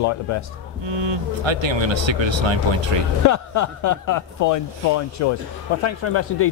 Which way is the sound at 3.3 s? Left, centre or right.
Left.